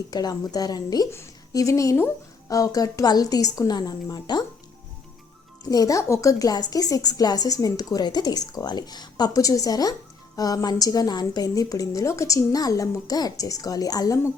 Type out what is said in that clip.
ఇక్కడ అమ్ముతారండి. ఇవి నేను ఒక 12 తీసుకున్నాను అనమాట. లేదా ఒక గ్లాస్కి 6 గ్లాసెస్ మెంతికూర అయితే తీసుకోవాలి. పప్పు చూసారా, మంచిగా నానిపోయింది. ఇప్పుడు ఇందులో ఒక చిన్న అల్లం ముక్క యాడ్ చేసుకోవాలి. అల్లం ముక్క.